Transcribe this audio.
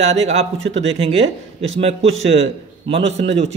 एक आपको चित्र देखेंगे, इसमें कुछ मनुष्य ने जो।